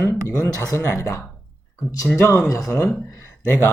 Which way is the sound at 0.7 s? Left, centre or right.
Left.